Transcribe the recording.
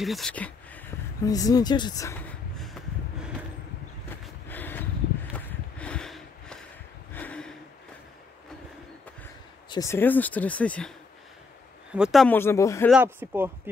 Ребятушки, она за нее держится. Что, серьезно, что ли, с этим? Вот там можно было лапси по.